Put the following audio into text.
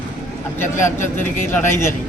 आमच्यातल्या आमच्यात जरी काही लढाई झाली.